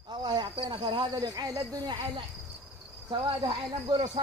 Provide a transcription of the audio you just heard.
الله يعطينا خير هذا اليوم، عين للدنيا عين سوادها عين نقولوا.